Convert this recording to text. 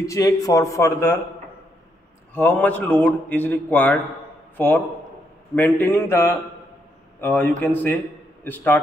Check for further how much load is required for maintaining the you can say start.